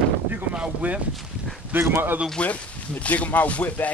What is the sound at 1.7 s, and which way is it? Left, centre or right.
Speech, right.